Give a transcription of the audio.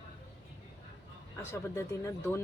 अशा पद्धतीनं दोन.